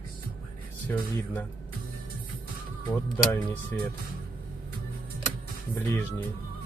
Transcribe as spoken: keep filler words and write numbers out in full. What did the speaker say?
Все видно. Вот дальний свет, ближний.